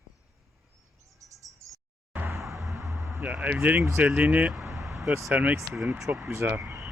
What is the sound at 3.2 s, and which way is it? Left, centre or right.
Speech, right.